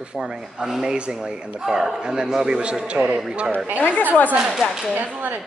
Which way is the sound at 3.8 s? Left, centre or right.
Left.